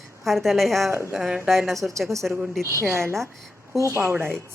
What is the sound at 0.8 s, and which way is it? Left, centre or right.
Speech, right.